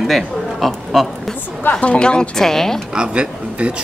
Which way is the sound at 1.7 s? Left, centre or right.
Left.